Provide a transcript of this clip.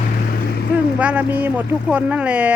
พึ่งบารมีหมดทุกคนนั่นแหละ